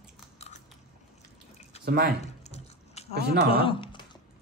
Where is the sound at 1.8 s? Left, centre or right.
Right.